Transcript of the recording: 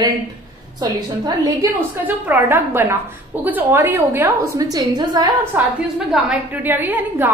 Solution था, लेकिन उसका जो प्रोडक्ट बना वो कुछ और ही हो गया, उसमें चेंजेस आए और साथ ही उसमें गामा एक्टिविटी आ गई, यानी।